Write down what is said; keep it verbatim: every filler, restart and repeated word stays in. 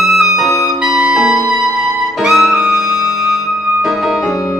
(no speech)